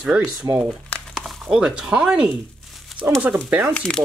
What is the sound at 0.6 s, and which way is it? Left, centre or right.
Speech, centre.